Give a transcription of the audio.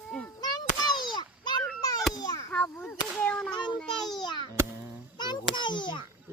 딴따이야, 딴따이야. 다 무지개요 나오네. 딴따이야. 딴따이야.